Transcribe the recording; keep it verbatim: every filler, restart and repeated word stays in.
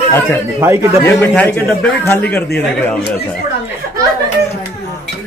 अच्छा, मिठाई के डब्बे, ये मिठाई के डब्बे भी खाली कर दिए देखो यहाँ पे ऐसा।